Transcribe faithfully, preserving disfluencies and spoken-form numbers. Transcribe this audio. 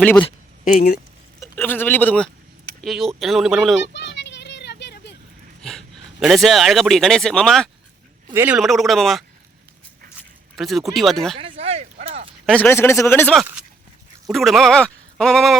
வெளியே போகுது. ஏய், இங்கே ஃப்ரெண்ட்ஸ், வெளியே போகுதுங்க. ஐயோ, என்னால் ஒன்றும் பண்ண முடியல. கணேஷ், அழகா பிடி கணேஷ். மாமா, வேலி உள்ள மட்டும் விடக்கூடாது மாமா. ஃப்ரெண்ட்ஸ், இது குட்டி வாத்துங்க. கணேஷ், கணேஷ், கணேஷ், கணேஷ், வா. விட்டு கொடு மாமா, வா மாமா, மாமா.